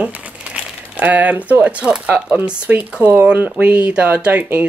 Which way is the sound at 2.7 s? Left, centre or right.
Right.